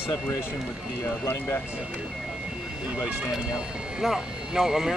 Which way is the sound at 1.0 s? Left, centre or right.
Left.